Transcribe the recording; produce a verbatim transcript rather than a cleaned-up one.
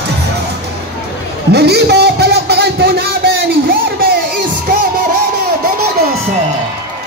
Muli po, palakpakan po natin, Yorme Isko Moreno Domagoso.